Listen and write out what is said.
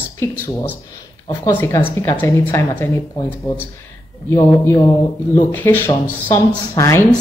Speak to us. Of course, he can speak at any time, at any point, but your location sometimes.